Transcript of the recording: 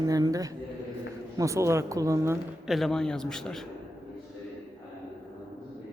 Önlerinde masa olarak kullanılan eleman yazmışlar.